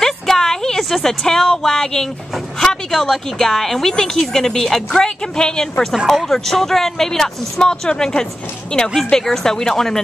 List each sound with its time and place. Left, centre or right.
0.0 s a sound: centre
1.2 s speech: centre
6.0 s a woman's voice: centre